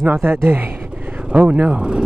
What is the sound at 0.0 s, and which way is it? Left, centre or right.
Speech, right.